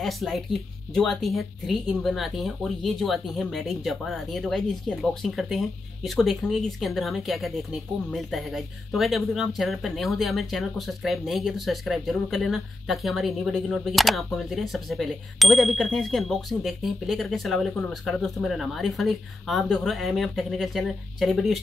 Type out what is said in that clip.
S light की, जो आती है 3 in 1 आती है और ये जो आती है मेड इन जापान आती है। तो गाइस इसकी अनबॉक्सिंग करते हैं, इसको देखेंगे कि इसके अंदर हमें क्या क्या देखने को मिलता है गाइस। तो गाइस अभी तक आप चैनल पर नए होते हैं, हमारे चैनल को सब्सक्राइब नहीं किया तो सब्सक्राइब जरूर कर लेना ताकि हमारी नई वीडियो की नोटिफिकेशन आपको मिलती रहे सबसे पहले। तो गाइस अभी करते हैं इसकी अनबॉक्सिंग, देखते हैं प्ले करके। सलाम अलैकुम, नमस्कार दोस्तों, मेरा नाम आरिफ मलिक, आप देख रहे हो MM technical channel. चलिए वीडियो।